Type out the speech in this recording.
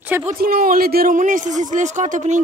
Cel puțin ouăle de românește să le scoată prin.